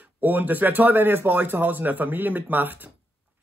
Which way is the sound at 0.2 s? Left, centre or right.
Right.